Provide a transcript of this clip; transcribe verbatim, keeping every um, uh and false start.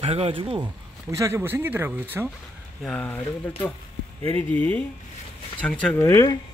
밝아가지고 뭐 이상하게 뭐 생기더라고요. 그쵸? 야, 여러분들 또 엘이디 장착을.